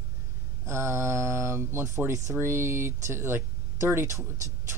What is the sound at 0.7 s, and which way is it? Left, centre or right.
Speech, right.